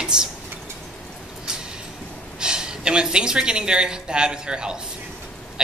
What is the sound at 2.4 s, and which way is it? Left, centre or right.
A woman's voice, centre.